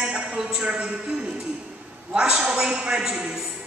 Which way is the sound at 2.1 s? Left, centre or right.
Centre.